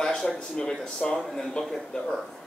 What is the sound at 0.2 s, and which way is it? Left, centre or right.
Speech, centre.